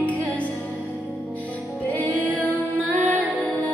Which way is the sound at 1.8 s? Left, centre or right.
Left.